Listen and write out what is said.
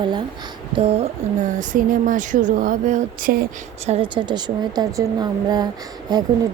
তো সিনেমা শুরু হবে হচ্ছে 6:30টার সময়, তার জন্য আমরা এখনই।